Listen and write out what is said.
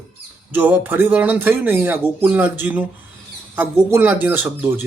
જો હવે ફરી વર્ણન થયું ને અહીંયા ગોકુલનાથજીનું, આ ગોકુલનાથજીના શબ્દો છે.